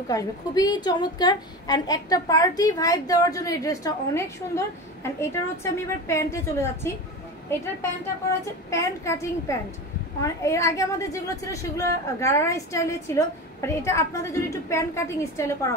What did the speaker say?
আসবে, খুবই চমৎকার। অ্যান্ড একটা পার্টি ভাইব দেওয়ার জন্য এই ড্রেসটা অনেক সুন্দর। অ্যান্ড এটার হচ্ছে আমি এবার প্যান্টে চলে যাচ্ছি। এটার প্যান্টটা করা হচ্ছে pant cutting pant. এর আগে আমাদের যেগুলো ছিল সেগুলো গারারা স্টাইলে ছিল, বাট এটা আপনাদের জন্য একটু প্যান্ট কাটিং স্টাইলে করা।